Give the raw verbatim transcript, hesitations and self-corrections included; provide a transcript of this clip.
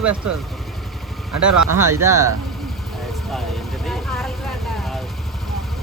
Best అంటే రా- ఆహా, ఇదా? ఏంటిది?